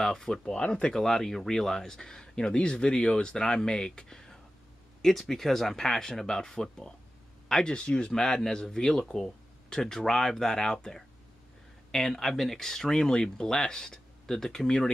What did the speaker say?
About football. I don't think a lot of you realize, you know, these videos that I make, it's because I'm passionate about football. I just use Madden as a vehicle to drive that out there. And I've been extremely blessed that the community